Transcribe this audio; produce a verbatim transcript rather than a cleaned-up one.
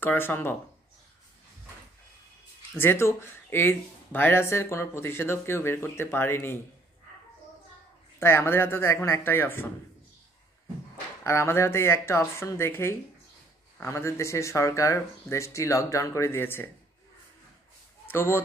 করা সম্ভব। যেহেতু এই ভাইরাসের কোনো প্রতিষেধক কেউ বের করতে পারেনি, তাই আমাদের হাতে তো এখন একটাই অপশন। আর আমাদের হাতে এই একটা অপশন দেখেই আমাদের দেশের সরকার দেশটি লকডাউন করে দিয়েছে। তবুও।